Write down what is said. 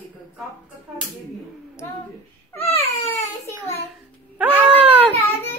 She went. Ah!